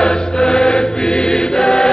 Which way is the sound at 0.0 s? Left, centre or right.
Left.